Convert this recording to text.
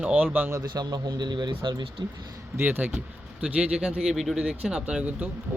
All বাংলাদেশে আমরা home delivery সার্ভিসটি দিয়ে থাকি। তো যে যেখান থেকে ভিডিওটি দেখছেন আপনারা কিন্তু